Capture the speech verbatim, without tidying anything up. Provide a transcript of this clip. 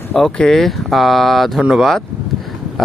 ওকে, ধন্যবাদ।